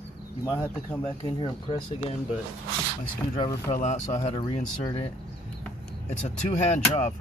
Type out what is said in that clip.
You might have to come back in here and press again, but my screwdriver fell out, so I had to reinsert it. It's a two-hand job.